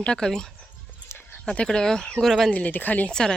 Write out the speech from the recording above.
टाकावी. आता इकडं गुरं बांधलेली ती खाली चरा.